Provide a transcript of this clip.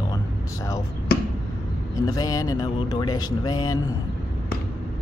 Going south in the van, and I will DoorDash in the van.